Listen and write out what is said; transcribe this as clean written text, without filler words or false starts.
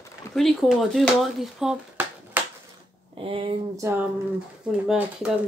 Pretty cool. I do like this pop. And put him back. He doesn't.